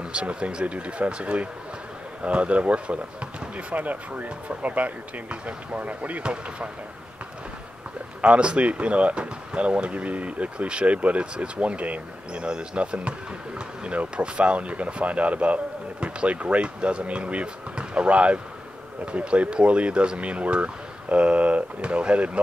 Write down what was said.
Some of the things they do defensively that have worked for them. What do you find out about your team, do you think, tomorrow night? What do you hope to find out? Honestly, I don't want to give you a cliche, but it's one game. There's nothing profound you're going to find out about. If we play great, doesn't mean we've arrived. If we play poorly, it doesn't mean we're headed